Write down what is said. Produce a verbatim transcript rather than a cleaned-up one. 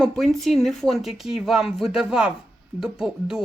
Пенсійний фонд, який вам видавав до, до.